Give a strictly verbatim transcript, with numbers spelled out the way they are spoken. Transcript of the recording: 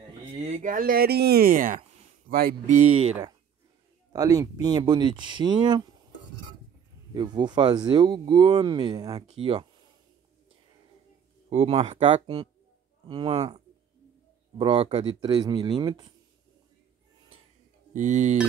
E aí, galerinha, vai beira. Tá limpinha, bonitinha. Eu vou fazer o gume aqui, ó. Vou marcar com uma broca de três milímetros. E